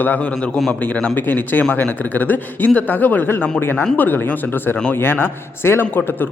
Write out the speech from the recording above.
இருந்திருக்கும் அப்படிங்கிற நம்பிக்கை நிச்சயமாக எனக்கு இருக்கிறது. இந்த தகவல்கள் நம்முடைய நண்பர்களையும் சென்று சேரணும். ஏன்னா சேலம் கோட்டத்திற்கு